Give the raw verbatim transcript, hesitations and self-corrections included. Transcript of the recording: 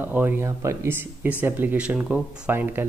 और यहाँ पर इस इस एप्लीकेशन को फाइंड कर।